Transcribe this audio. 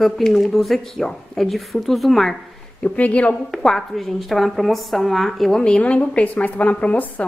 Cup Noodles aqui, ó. É de frutos do mar. Eu peguei logo 4, gente. Tava na promoção lá. Eu amei, não lembro o preço, mas tava na promoção.